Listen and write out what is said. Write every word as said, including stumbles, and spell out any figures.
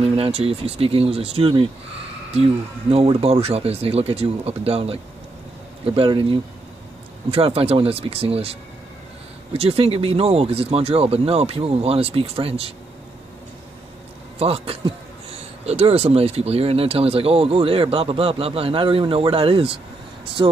Even answer you if you speak English. Excuse me, do you know where the barbershop is? And they look at you up and down like they're better than you. I'm trying to find someone that speaks English. But you think it'd be normal because it's Montreal, but no, people want to speak French. Fuck. There are some nice people here, and they're telling me, it's like, oh, go there, blah, blah, blah, blah, blah, and I don't even know where that is. So.